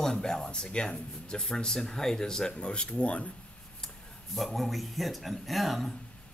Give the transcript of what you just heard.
Imbalance. Again, the difference in height is at most 1. But when we hit an M,